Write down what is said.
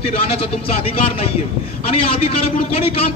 राहण्याचा तुमचा अधिकार नाहीये आणि या अधिकारापुढे कोणी काम.